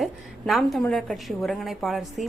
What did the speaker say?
நாம் தமிழர் கட்சி ஒருங்கிணைப்பாளர் சி.